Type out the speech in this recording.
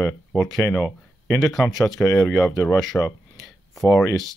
Volcano in the Kamchatka area of the Russia Far East.